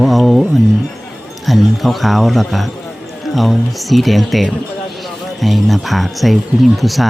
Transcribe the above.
เอาอันขาวๆ แล้วก็เอาสีแดงแต้มให้หน้าผากใส่ผู้หญิงผู้ชาย